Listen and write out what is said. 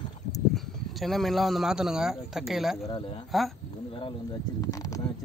சின்ன மீன்லாம் வந்து மாற்றணுங்க தக்கையில். ஆ. இது வந்து விரால் வந்து வச்சிருக்கு. இப்போ தான்.